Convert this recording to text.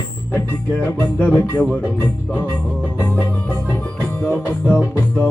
கட்டிக்க வந்தவைக்க ஒரு முத்தம் முத்தம் முத்தம் முத்தம்.